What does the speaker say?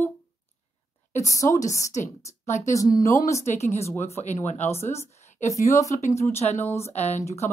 It's so distinct. Like, there's no mistaking his work for anyone else's. If you're flipping through channels and you come